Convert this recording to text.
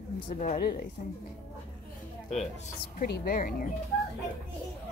That's about it, I think. It is. It's pretty bare in here.